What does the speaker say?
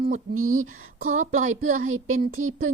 หมดนี้ ขอปล่อยเพื่อให้เป็นที่พึ่ง